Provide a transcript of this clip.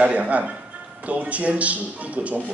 两岸都坚持一个中国。